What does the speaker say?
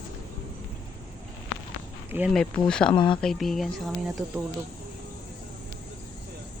Ayan, may pusa mga kaibigan. Sa kami natutulog.